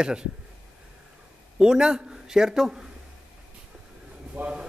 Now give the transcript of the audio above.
Una, ¿cierto?